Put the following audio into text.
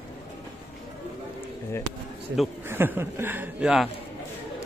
Duh. Ya.